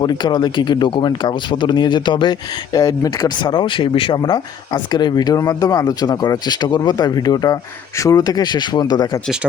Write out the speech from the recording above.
পরীক্ষার হলে কী কী ডকুমেন্ট, কাগজপত্র নিয়ে যেতে হবে অ্যাডমিট কার্ড ছাড়াও, সেই বিষয়ে আমরা আজকের এই ভিডিওর মাধ্যমে আলোচনা করার চেষ্টা করব। তাই ভিডিওটা শুরু থেকে শেষ পর্যন্ত দেখার চেষ্টা।